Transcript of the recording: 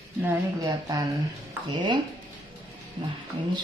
Nah, ini kelihatan. Oke. Nah, ini.